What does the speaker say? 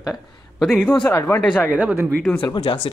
But ಇದು ಒಂದು ಸ್ವಲ್ಪ ಅಡ್ವಾಂಟೇಜ್ ಆಗಿದೆ. ಬಟ್ V2 ಒಂದು ಸ್ವಲ್ಪ ಜಾಸ್ತಿ.